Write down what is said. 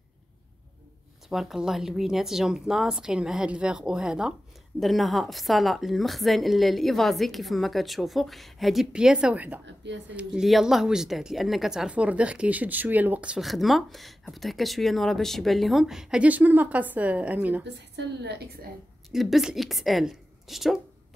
تبارك الله اللوينات جاو متناسقين مع هاد ال vert وهذا. درناها في صاله المخزن ال évasé كيف ما كتشوفوا. هذه بياسه وحده اللي يلاه وجدات، لأن كتعرفوا الرديخ كيشد شوية الوقت في الخدمة. هبط هكا شوية نورا باش يبان لهم. هذه اش من مقاس امينه؟ لبس حتى ال XL. لبس ال XL، شفتوا؟